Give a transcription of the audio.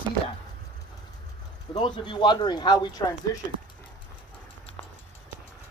See that? For those of you wondering how we transition.